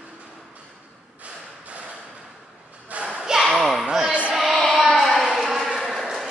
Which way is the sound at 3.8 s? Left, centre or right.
Centre.